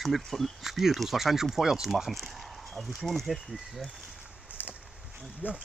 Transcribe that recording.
Mit Spiritus, wahrscheinlich um Feuer zu machen. Also schon heftig, ne? Und hier.